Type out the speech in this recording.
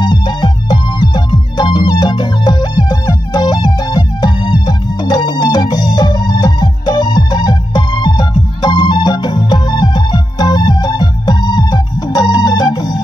(no speech)